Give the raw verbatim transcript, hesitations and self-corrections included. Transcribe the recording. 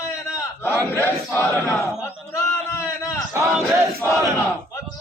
కాంగ్రెస్ పాలన. వద్దురా నాయన. కాంగ్రెస్ పాలన.